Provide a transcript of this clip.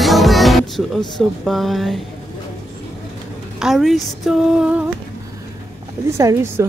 I want to also buy Aristo. This Aristo.